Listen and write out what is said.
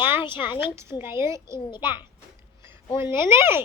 저는 김가윤입니다. 오늘은